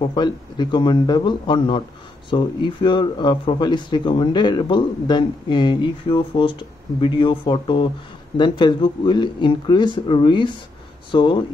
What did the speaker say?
Profile recommendable or not. So if your profile is recommendable, then if you post video, photo, then Facebook will increase reach. So